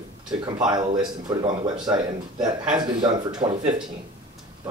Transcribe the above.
To compile a list and put it on the website, and that has been done for 2015.